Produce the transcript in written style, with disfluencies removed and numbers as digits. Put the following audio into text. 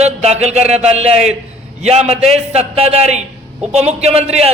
दाखल करण्यात आलेले आहेत. यामध्ये सत्ताधारी उपमुख्यमंत्री.